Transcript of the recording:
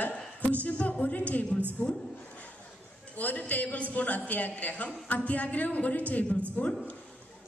കുശുമ്പ് 1 table spoon. 1 table spoon അത്യാഗ്രഹം. അത്യാഗ്രഹം 1 ടേബിൾ സ്പൂൺ.